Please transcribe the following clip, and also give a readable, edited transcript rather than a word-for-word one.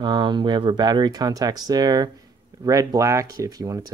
We have our battery contacts there. Red, black, if you wanted to